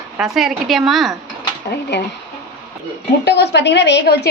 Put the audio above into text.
ரசம் இறக்கிட்டியாம்மா? இறக்கிட்டேன். முட்டைகோஸ் பார்த்தீங்கன்னா வேக வச்சு.